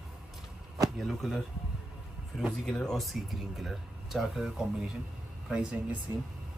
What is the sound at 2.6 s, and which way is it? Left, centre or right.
Speech, centre.